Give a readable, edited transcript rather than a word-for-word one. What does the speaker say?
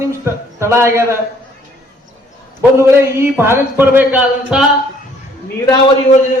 ನಿಮಿಷ ತಡ ಆಗ್ಯದ. ಬಂಧುಗಳೇ, ಈ ಭಾಗಕ್ಕೆ ಬರಬೇಕಾದಂತ ನೀರಾವರಿ ಯೋಜನೆ.